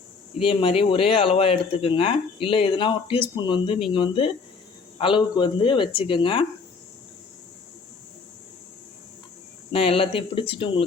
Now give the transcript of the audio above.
இதே மாதிரி ஒரே அளவாக எடுத்துக்கோங்க. இல்லை எதுனா ஒரு டீஸ்பூன் வந்து நீங்கள் வந்து அளவுக்கு வந்து வச்சுக்கோங்க. நான் எல்லாத்தையும் பிடிச்சிட்டு உங்களுக்கு.